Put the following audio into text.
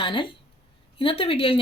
Channel. ഇന്നത്തെ വീഡിയോയിൽ.